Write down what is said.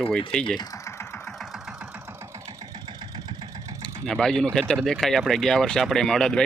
હોય થઈ જાય. અને બાજુનું ખેતર દેખાય, આપણે ગયા વર્ષે આપણે એમાં અડદ.